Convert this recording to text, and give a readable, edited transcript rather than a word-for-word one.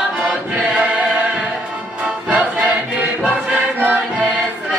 Хто же ти, Боже мой, не.